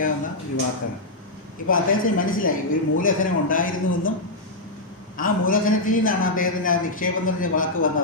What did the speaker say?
ഒരു വാക്കാണ്. ഇപ്പോൾ അദ്ദേഹത്തിന് മനസ്സിലായി ഒരു മൂലധനം ഉണ്ടായിരുന്നുവെന്നും ആ മൂലധനത്തിൽ നിന്നാണ് അദ്ദേഹത്തിന്റെ ആ നിക്ഷേപം എന്ന് പറഞ്ഞ വാക്ക് വന്നത്.